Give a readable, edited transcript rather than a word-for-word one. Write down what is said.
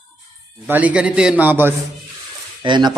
Bali ganito yun mga boss. Ayan,